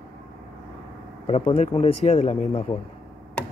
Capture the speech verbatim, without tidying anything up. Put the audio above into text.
Para poner, como les decía, de la misma forma.